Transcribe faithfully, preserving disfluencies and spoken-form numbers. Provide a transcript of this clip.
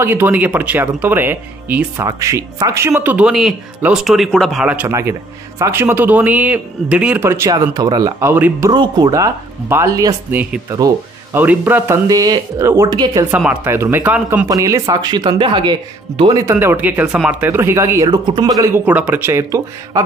ಧೋನಿಗೆ ಪರಿಚಯ ಆದಂಥವರೇ ಈ ಸಾಕ್ಷಿ. ಸಾಕ್ಷಿ ಮತ್ತು ಧೋನಿ ಲವ್ ಸ್ಟೋರಿ ಕೂಡ ಬಹಳ ಚೆನ್ನಾಗಿದೆ. ಸಾಕ್ಷಿ ಮತ್ತು ಧೋನಿ ದಿಢೀರ್ ಪರಿಚಯ ಆದಂಥವರಲ್ಲ, ಅವರಿಬ್ಬರೂ ಕೂಡ ಬಾಲ್ಯ ಸ್ನೇಹಿತರು. ಅವರಿಬ್ಬರ ತಂದೆ ಒಟ್ಟಿಗೆ ಕೆಲಸ ಮಾಡ್ತಾ ಇದ್ರು. ಮೆಕಾನ್ ಕಂಪನಿಯಲ್ಲಿ ಸಾಕ್ಷಿ ತಂದೆ ಹಾಗೆ ಧೋನಿ ತಂದೆ ಒಟ್ಟಿಗೆ ಕೆಲಸ ಮಾಡ್ತಾ ಇದ್ರು. ಹೀಗಾಗಿ ಎರಡು ಕುಟುಂಬಗಳಿಗೂ ಕೂಡ ಪರಿಚಯ ಇತ್ತು.